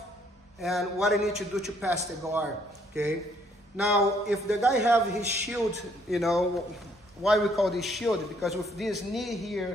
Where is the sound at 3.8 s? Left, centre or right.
Centre.